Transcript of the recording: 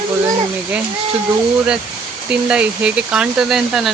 ನಿಮಗೆ ಎಷ್ಟು ದೂರದಿಂದ ಹೇಗೆ ಕಾಣ್ತದೆ ಅಂತ.